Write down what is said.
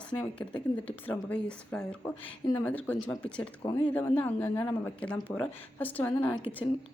வாசனை வைக்கிறதுக்கு இந்த டிப்ஸ் ரொம்பவே யூஸ்ஃபுல்லாக இருக்கும். இந்த மாதிரி கொஞ்சமாக பிச்சு எடுத்துக்கோங்க. இதை வந்து அங்கங்கே நம்ம வைக்க தான் போகிறோம். ஃபஸ்ட்டு வந்து நான் கிச்சன்